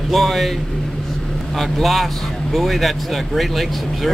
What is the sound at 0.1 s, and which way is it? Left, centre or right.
Speech, centre.